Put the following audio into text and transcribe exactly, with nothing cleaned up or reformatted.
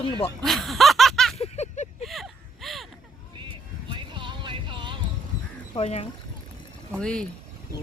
บอก พอยัง เฮ้ย